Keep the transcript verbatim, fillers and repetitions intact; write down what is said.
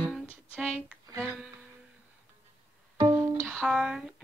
To take them to heart.